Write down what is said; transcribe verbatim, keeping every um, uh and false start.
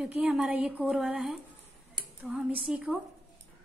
क्योंकि हमारा ये कोर वाला है तो हम इसी को।